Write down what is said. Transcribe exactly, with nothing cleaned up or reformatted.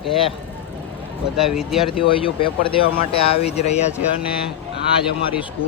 કે બધા વિદ્યાર્થીઓ હજુ પેપર દેવા માટે આવી જ રહ્યા છે અને આ જ અમારી સ્કૂલ.